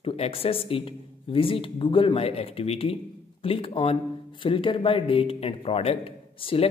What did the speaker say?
To access it, visit Google My Activity, click on Filter by Date and Product, select